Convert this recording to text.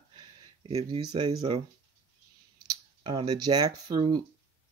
If you say so. The jackfruit.